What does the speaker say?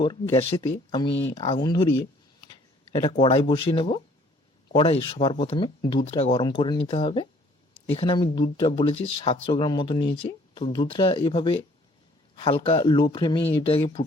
গ্যাসেতে আমি আগুন ধরিয়ে একটা কড়াই বসিয়ে নেব। কড়াই সবার প্রথমে দুধটা গরম করে নিতে হবে। এখানে আমি দুধটা বলেছি 700 গ্রাম মতো নিয়েছি। তো দুধটা এভাবে হালকা লো ফ্লেমেই এটাকে।